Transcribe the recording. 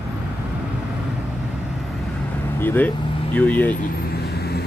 ഇത് UAE.